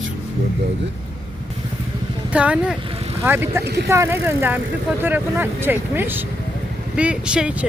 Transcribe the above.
Gönderdi. Tane, iki tane göndermiş. Bir fotoğrafına çekmiş. Bir şey çekmiş.